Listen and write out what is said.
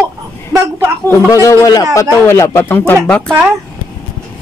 Bago pa ako Kumbaga wala pa to, wala pa tong tambak. Wala pa.